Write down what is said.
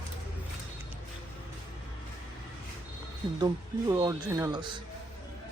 একদম pure original আছে।